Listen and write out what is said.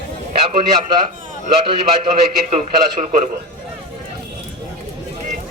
এখনই আমরা লটারির মাধ্যমে কিন্তু খেলা শুরু করব।